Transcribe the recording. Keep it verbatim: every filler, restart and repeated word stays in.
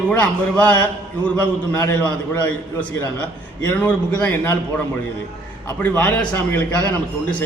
கூட ஐம்பது ரூபா நூறுரூபா கொடுத்து மேடையில் வாங்குறது கூட யோசிக்கிறாங்க. இருநூறு புக்கு தான் என்னால் போட முடியுது. அப்படி வாரியார் சாமிகளுக்காக நம்ம தொண்டு.